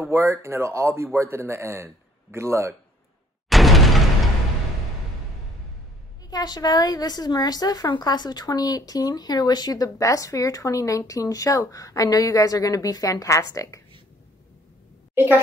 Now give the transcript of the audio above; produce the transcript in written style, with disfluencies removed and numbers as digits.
Work and it'll all be worth it in the end. Good luck. Hey Castro Valley, this is Marissa from Class of 2018 here to wish you the best for your 2019 show. I know you guys are going to be fantastic. Hey.